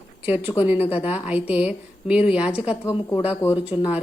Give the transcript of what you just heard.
చేర్చుకొనెను కదా. అయితే మీరు యాజకత్వము కూడా కోరుచున్నారు.